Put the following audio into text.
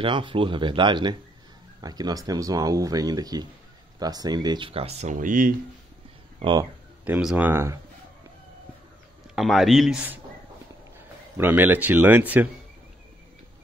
Já é uma flor, na verdade, né? Aqui nós temos uma uva ainda que tá sem identificação aí. Ó, temos uma Amarilis, Bromélia tillandsia.